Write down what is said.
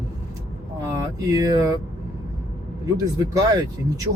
І люди звикають і нічого.